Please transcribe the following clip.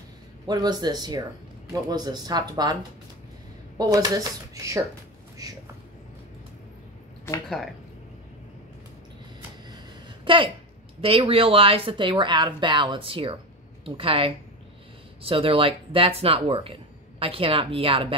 What was this here? What was this? Top to bottom? What was this? Sure. Sure. Okay. Okay. They realized that they were out of balance here. Okay. So they're like, that's not working. I cannot be out of